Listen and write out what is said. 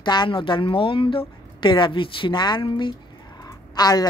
Lontano dal mondo per avvicinarmi alla